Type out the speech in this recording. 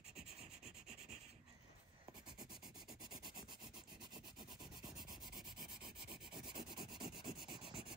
(no speech)